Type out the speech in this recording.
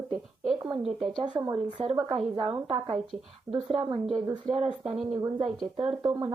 होते. एक म्हणजे त्याच्यासमोरील सर्व काही जाळून टाकायचे, दुसरा म्हणजे दुसऱ्या रस्त्याने निघून जायचे. तर तो.